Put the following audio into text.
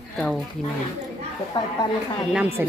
เก่าพี่น้อง จะไปปันค่ะ นำเส